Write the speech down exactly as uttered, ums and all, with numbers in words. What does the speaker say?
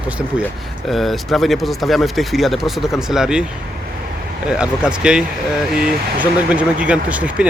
Postępuje. E, Sprawy nie pozostawiamy w tej chwili, jadę prosto do kancelarii e, adwokackiej e, i żądać będziemy gigantycznych pieniędzy.